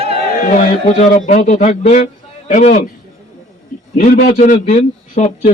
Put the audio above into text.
সুতরাং এই প্রচার অব্যাহত থাকবে এবং নির্বাচনের দিন সবচেয়ে।